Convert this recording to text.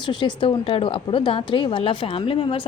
సృష్టిస్తూ ఉంటాడు. అప్పుడు దాత్రి వాళ్ళ ఫ్యామిలీ మెంబర్స్.